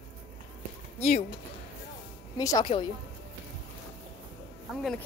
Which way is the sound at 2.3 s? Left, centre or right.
Centre.